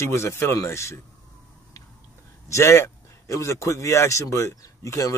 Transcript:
She wasn't feeling that shit. Jay, it was a quick reaction, but you can't really.